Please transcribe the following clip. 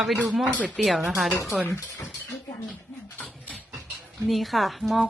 ไปดูหม้อก๋วยเตี๋ยวนะคะทุกคน นี่ค่ะหม้อ